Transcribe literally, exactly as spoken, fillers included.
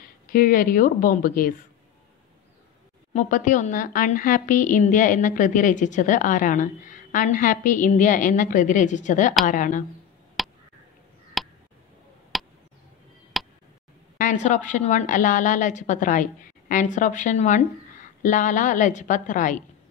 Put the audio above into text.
Keezhariyur bomb case. മുപ്പത്തിയൊന്ന്, unhappy India എന്ന കൃതി രചിച്ചത് ആരാണ്? അൺഹാപ്പി ഇന്ത്യ എന്ന കൃതി രചിച്ചത് ആരാണ്? Answer option one Lala Lajpat Rai. Answer option one Lala Lajpat Rai.